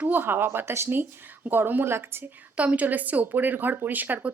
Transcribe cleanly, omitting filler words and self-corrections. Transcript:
একটুও হাওয়া বাতাস নেই, গরমও লাগছে। তো আমি চলে এসেছি ওপরের ঘর পরিষ্কার করতে।